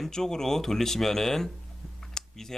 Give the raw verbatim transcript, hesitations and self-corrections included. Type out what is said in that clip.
왼쪽으로 돌리시면은 미세.